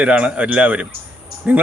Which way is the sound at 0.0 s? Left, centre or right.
Centre.